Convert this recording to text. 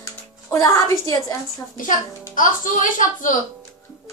Oder habe ich die jetzt ernsthaft nicht? Ich hab. Ach so, ich hab so.